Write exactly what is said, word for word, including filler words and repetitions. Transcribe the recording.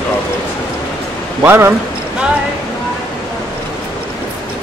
Bye, ma'am. Bye.